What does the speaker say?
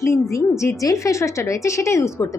Cleansing যে jail face ওয়াশটা রয়েছে সেটা ইউজ করতে।